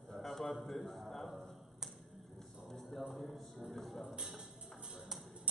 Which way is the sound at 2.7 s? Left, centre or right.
Centre.